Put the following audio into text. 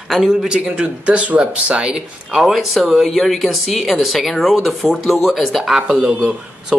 And you will be taken to this website. Alright, so here you can see in the second row, the fourth logo is the Apple logo. So